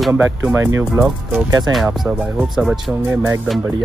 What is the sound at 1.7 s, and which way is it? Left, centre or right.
Speech, centre.